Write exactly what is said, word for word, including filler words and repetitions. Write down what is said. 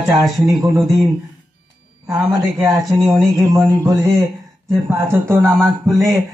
আসেনি কোনোদিন, আমাদেরকে আসেনি। অনেকে মনে বলেছে যে পাঁচ ওয়াক্ত নামাজ পড়লে।